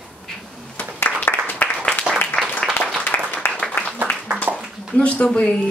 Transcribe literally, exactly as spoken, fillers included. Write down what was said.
Ну, чтобы